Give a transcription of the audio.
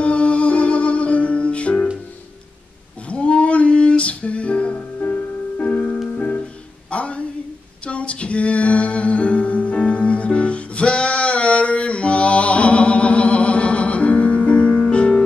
Warnings fair. I don't care very much.